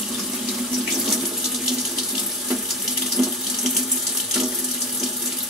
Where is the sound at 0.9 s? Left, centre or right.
Centre.